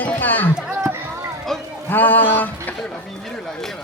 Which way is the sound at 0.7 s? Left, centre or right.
Right.